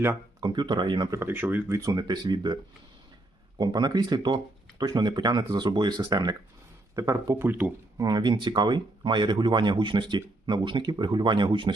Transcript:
Комп'ютера, і, наприклад, якщо ви відсунетесь від компа на кріслі, то точно не потягнете за собою системник. Тепер по пульту. Він цікавий, має регулювання гучності навушників, регулювання гучності.